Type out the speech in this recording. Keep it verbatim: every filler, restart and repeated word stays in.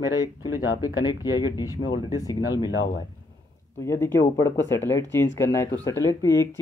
मेरा एक्चुअली जहाँ पे कनेक्ट किया है ये डिश में ऑलरेडी सिग्नल मिला हुआ है। तो ये देखिए ऊपर आपको सैटेलाइट चेंज करना है। तो सैटेलाइट पे एक चीज़।